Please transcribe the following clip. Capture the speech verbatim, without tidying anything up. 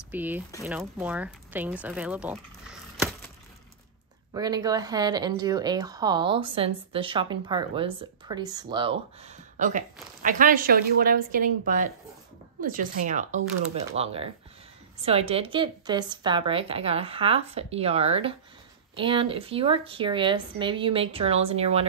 Be, you know, more things available. We're gonna go ahead and do a haul since the shopping part was pretty slow. Okay, I kind of showed you what I was getting, but let's just hang out a little bit longer. So I did get this fabric. I got a half yard. And if you are curious, maybe you make journals and you're wondering,